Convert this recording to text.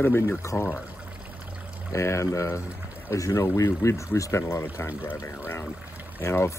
Them in your car. And as you know, we spend a lot of time driving around, and I'll